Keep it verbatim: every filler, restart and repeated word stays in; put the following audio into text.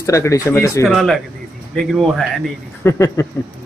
तरह कंडीशन में तस्वीर इस तरह लगती थी, लेकिन वो है नहीं थी।